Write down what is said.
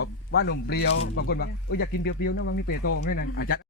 หวานอมเปรี้ยว บางคนว่า เออ อยากกินเปรี้ยวๆ นะ บางนี่เปตองนี่นะ อาจารย์